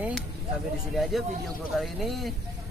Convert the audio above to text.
Sampai di sini aja video gue kali ini.